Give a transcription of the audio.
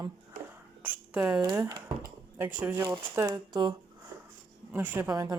4. Jak się wzięło 4, to już nie pamiętam.